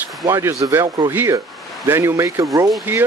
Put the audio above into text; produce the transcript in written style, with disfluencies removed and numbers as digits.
Why is the Velcro here? Then you make a roll here.